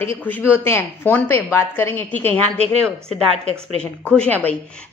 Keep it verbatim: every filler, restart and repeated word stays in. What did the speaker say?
देखिए खुश भी होते हैं, फोन पे बात करेंगे, ठीक है। यहाँ देख रहे हो सिद्धार्थ का एक्सप्रेशन, खुश है भाई।